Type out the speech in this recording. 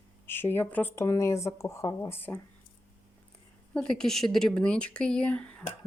що я просто в неї закохалася. Ну, такі ще дрібнички є.